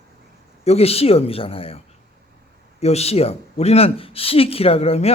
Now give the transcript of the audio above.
요게 C음이잖아요. 요 C음. 우리는 C키라 그러면.